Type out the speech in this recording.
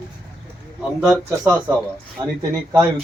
आमदार कसा असावा आणि त्यांनी काय?